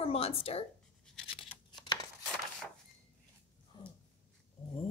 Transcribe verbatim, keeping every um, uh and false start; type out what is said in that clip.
Monster.